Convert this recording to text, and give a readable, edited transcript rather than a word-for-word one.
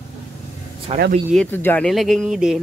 सारा भाई ये तो जाने लगेंगी। देखना।